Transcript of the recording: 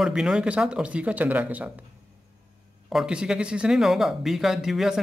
और बिनोय के साथ, और सी का चंद्रा के साथ, और किसी का किसी से नहीं ना होगा। बी का दिव्या से।